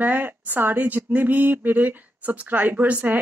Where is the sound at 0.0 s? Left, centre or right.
Right.